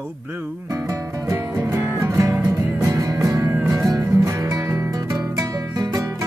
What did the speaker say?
Blue.